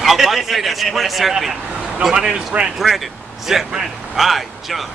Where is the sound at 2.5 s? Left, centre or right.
Right.